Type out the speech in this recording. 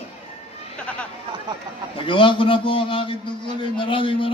Nagawa ko na po ang aking tungkulin. Maraming maraming.